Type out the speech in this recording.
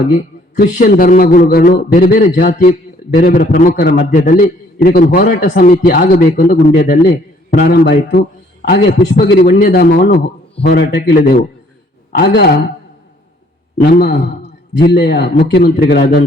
Christian ಧರ್ಮಗುರುಗಳು, ಬೇರೆ ಬೇರೆ ಜಾತಿ, ಬೇರೆ ಬೇರೆ ಪ್ರಮುಖರ ಮಧ್ಯದಲ್ಲಿ ಇದಕ್ಕೊಂದು ಹೋರಾಟ ಸಮಿತಿ ಆಗಬೇಕು ಅಂತ ಗುಂಡ್ಯದಲ್ಲಿ ಪ್ರಾರಂಭ ಆಯಿತು. ಹಾಗೆ ಪುಷ್ಪಗಿರಿ ವನ್ಯಧಾಮವನ್ನು ಹೋರಾಟಕ್ಕೆ ಇಳಿದೆವು. ಆಗ ನಮ್ಮ ಜಿಲ್ಲೆಯ ಮುಖ್ಯಮಂತ್ರಿಗಳಾದ.